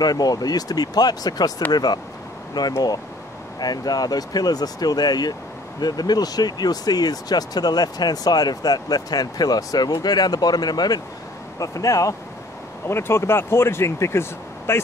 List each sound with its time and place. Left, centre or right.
0.0 s speech: left
1.7 s speech: left
11.6 s speech: left
12.8 s speech: left